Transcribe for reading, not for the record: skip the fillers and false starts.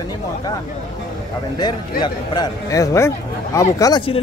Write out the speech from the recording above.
Venimos acá a vender y a comprar. Eso es. A buscar la chile.